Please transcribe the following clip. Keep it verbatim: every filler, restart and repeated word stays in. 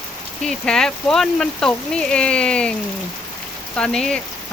ที่แท้ฝนมันตกนี่เอง ตอนนี้